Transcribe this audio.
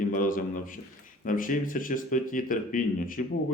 Розум навчився чистоті, терпінню, чи був